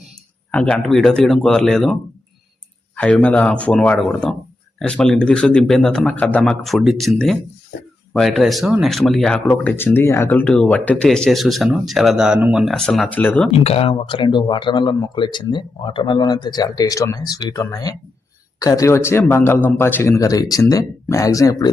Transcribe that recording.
ఆ గంట వీడియో తీయడం కుదరలేదు, హైవే మీద ఫోన్ వాడకూడదు. నెక్స్ట్ మళ్ళీ ఇంటికి తీసుకు దింపిన తర్వాత మాకు అద్ద మాకు ఫుడ్ ఇచ్చింది, white rice. Next మళ్ళీ యాకులు ఒకటి ఇచ్చింది. యాకులు వట్టి టేస్ట్ చేసి చూశాను, చాలా దారుణంగా ఉంది, అసలు నచ్చలేదు. ఇంకా ఒక రెండు వాటర్ మెలన్ ముక్కలు ఇచ్చింది. వాటర్ మెలన్ అయితే చాలా టేస్ట్ ఉన్నాయి, స్వీట్ ఉన్నాయి. కర్రీ వచ్చి బంగాళదుంప చికెన్ కర్రీ ఇచ్చింది. మ్యాక్సిమం ఎప్పుడు.